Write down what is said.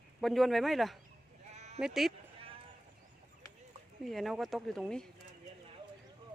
บนโยนไว้ไหมล่ะ ไม่ติด นี่ไอ้น้องก็ตกอยู่ตรงนี้